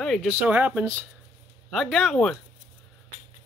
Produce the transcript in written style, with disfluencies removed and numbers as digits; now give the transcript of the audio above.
Hey, just so happens I got one.